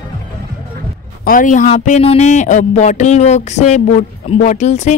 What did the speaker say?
और यहाँ पे इन्होंने बॉटल वर्क से बॉटल से।